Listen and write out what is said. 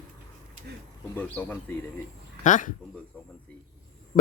ผมเบิก2,400เลยพี่ ฮะ ผมเบิก2,400